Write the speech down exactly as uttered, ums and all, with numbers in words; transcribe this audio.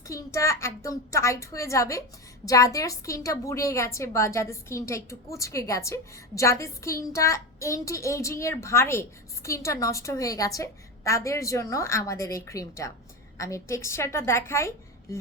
স্কিনটা একদম টাইট হয়ে যাবে। যাদের স্কিনটা বুড়িয়ে গেছে বা যাদের স্কিনটা একটু কুচকে গেছে, যাদের স্কিনটা অ্যান্টি এজিংয়ের ভারে স্কিনটা নষ্ট হয়ে গেছে, তাদের জন্য আমাদের এই ক্রিমটা। আমি টেক্সচারটা দেখাই।